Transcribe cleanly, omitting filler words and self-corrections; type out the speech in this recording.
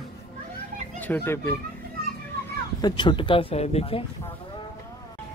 छोटे पे तो छुटका सा है, देखे।